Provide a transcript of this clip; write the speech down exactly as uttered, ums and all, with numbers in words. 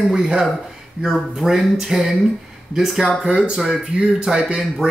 We have your Bryn ten discount code. So if you type in